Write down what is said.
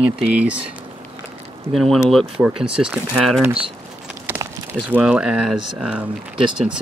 At these, you're going to want to look for consistent patterns as well as distance.